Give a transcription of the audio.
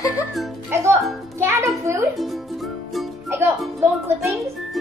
I got canned food. I got lawn clippings.